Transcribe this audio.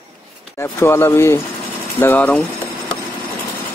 Left वाला भी लगा रहा हूँ।